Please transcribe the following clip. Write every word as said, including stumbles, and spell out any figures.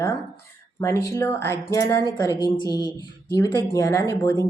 మనిషిలో అజ్ఞానాన్ని తొలగించి జీవిత జ్ఞానాన్ని బోధించ.